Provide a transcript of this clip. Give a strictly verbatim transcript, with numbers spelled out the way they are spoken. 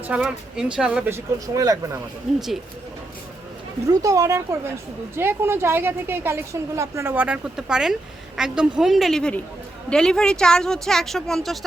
ছাড়লাম, ইনশাআল্লাহ বেশিক্ষণ সময় লাগবে না আমাদের। জি, দ্রুত অর্ডার করবেন শুধু। যে কোনো জায়গা থেকে এই কালেকশনগুলো আপনারা অর্ডার করতে পারেন, একদম home delivery. Delivery charge হচ্ছে একশো পঞ্চাশ।